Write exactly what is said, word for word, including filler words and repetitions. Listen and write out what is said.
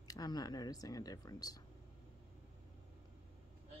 I'm not noticing a difference.